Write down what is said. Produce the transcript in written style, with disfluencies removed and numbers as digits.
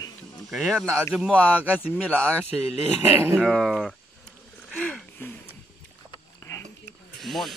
Ka het na chu mo a ka sim mi la a sei le. Oh. Mo.